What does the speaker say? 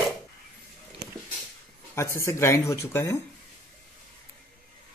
अच्छे से ग्राइंड हो चुका है।